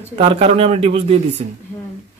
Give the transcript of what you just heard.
তার কারণে আপনি ডিভোর্স দিয়ে দিয়েছেন? হ্যাঁ।